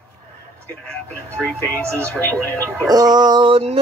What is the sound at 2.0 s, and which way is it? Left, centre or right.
Speech, centre.